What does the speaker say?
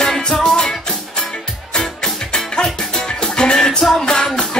De temps? Hey! Combien de temps, man?